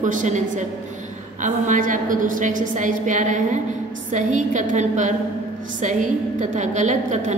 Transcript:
Question answer. अब हम आज आपको दूसरा एक्सरसाइज पे आ रहे हैं। सही कथन पर सही तथा गलत कथन।